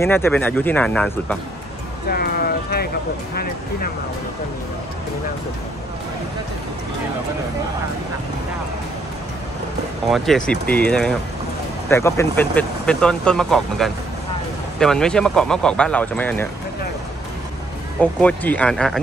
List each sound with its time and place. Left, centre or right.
0.0 s speech: centre
2.0 s music: left
10.0 s speech: centre
18.2 s speech: centre